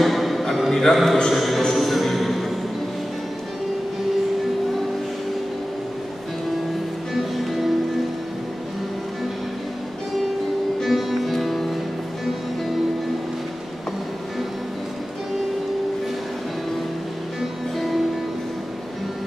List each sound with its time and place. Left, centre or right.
0.0 s a sound: centre
1.3 s speech: centre
1.6 s a sound: centre
7.2 s music: centre
10.8 s music: centre
17.7 s music: centre